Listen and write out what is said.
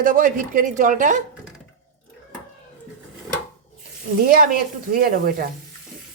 দেবো এই ফিটকারির জলটা দিয়ে আমি একটু ধুয়ে নেবো এটা।